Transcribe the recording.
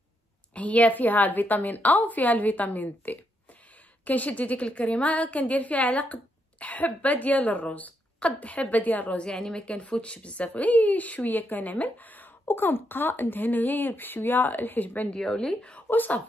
هي فيها ال vitamine A وفيها ال vitamine D. كنشد ديك الكريمة كندير فيها على قد حبه ديال الروز، قد حبه ديال الروز، يعني ما كنفوتش بزاف، غير شوية كنعمل وكنبقى ندهن غير بشوية الحجبان ديالي وصافي.